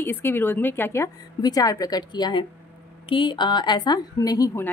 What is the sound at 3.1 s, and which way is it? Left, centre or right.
Speech, left.